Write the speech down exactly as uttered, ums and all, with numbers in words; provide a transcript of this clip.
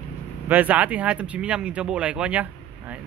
Về giá thì hai trăm chín mươi lăm nghìn cho bộ này các bác nhá. Đấy.